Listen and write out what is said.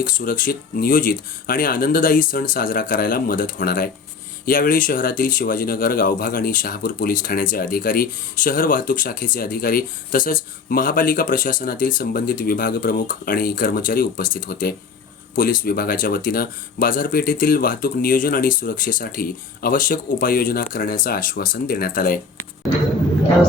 सुरक्षित, नियोजित आणि आनंददायी सण साजरा करायला मदत होणार आहे. यावेळी शहरातील शिवाजीनगर, गावभाग आणि शहापूर पोलीस ठाण्याचे अधिकारी, शहर वाहतूक शाखेचे अधिकारी तसंच महापालिका प्रशासनातील संबंधित विभाग प्रमुख आणि कर्मचारी उपस्थित होते. पोलीस विभागाच्या वतीनं बाजारपेठेतील वाहतूक नियोजन आणि सुरक्षेसाठी आवश्यक उपाययोजना करण्याचं आश्वासन देण्यात आलंय.